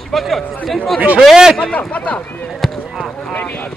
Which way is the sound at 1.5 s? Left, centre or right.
Left.